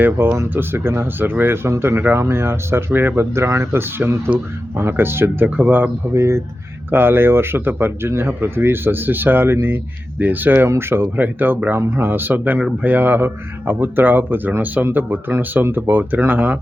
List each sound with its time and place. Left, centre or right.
0.0 s speech: right
3.3 s speech: right
5.5 s speech: right
6.1 s speech: right
6.9 s speech: right